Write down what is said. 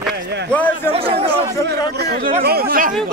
Ouais, c'est vrai, non, c'est tranquille.